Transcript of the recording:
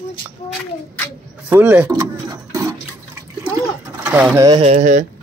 Full है। हाँ है।